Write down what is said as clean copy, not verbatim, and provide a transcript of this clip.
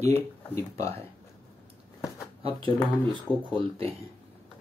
ये डिब्बा है। अब चलो हम इसको खोलते हैं।